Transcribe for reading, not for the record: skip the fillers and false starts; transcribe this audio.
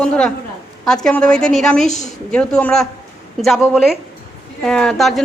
বন্ধুরা, আজকে আমাদের বাড়িতে নিরামিষ, যেহেতু আমরা যাব বলে তার জন্য।